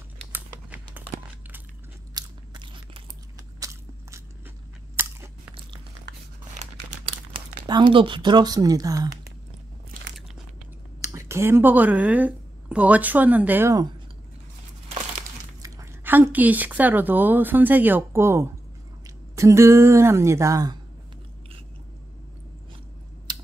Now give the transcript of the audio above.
빵도 부드럽습니다. 이렇게 햄버거를 먹어 치웠는데요. 한 끼 식사로도 손색이 없고 든든합니다.